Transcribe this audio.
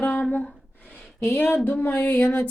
Раму. І я думаю, я на